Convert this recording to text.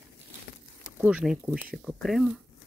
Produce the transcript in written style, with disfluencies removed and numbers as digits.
Кожний кущик окремо.